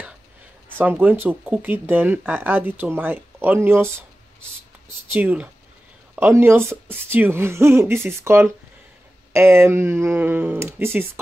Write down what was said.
So I'm going to cook it, then I add it to my onions stew. Onions stew. This is called.